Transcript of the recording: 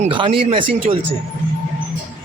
ঘানির machine চলছে।